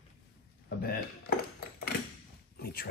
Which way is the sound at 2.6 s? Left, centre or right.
Left.